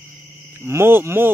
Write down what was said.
Mo